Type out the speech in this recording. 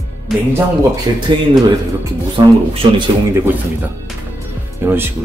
냉장고가 빌트인으로 해서 이렇게 무상으로 옵션이 제공이 되고 있습니다. 이런 식으로.